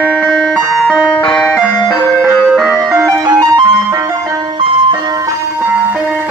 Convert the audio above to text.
(no speech)